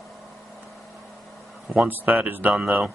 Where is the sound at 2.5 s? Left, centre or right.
Centre.